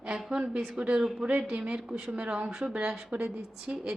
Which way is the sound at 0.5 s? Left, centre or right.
Centre.